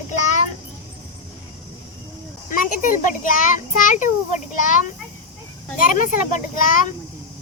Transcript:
போட்டுக்கலாம், மஞ்சத்தூள் போட்டுக்கலாம், சால்ட்டு உப்பு போட்டுக்கலாம், கரம் மசாலா போட்டுக்கலாம்.